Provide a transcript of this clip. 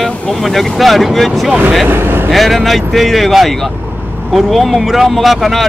Omonyagitari bw'echiombe nere naiteire iga iga. Korwa omomura omogaka nare.